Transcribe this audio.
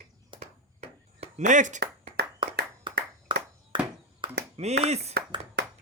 Next. Miss.